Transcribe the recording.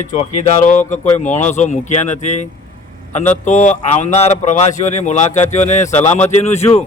ચોકીદારો કે કોઈ માણસો મૂક્યા નથી અને તો આવનાર પ્રવાસીઓની મુલાકાતીઓને સલામતીનું શું?